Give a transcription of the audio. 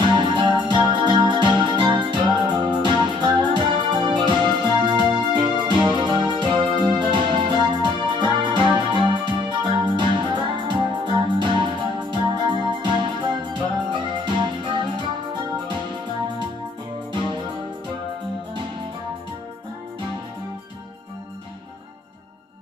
(no speech)